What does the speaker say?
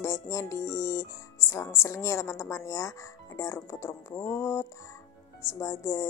Sebaiknya di selang-seling ya teman-teman ya, ada rumput-rumput sebagai